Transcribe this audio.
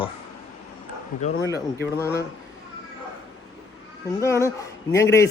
എനിക്ക് ഓർമ്മയില്ല. എനിക്ക് ഇവിടെ നിന്ന് അങ്ങനെ എന്താണ് ഇനി ഞാൻ.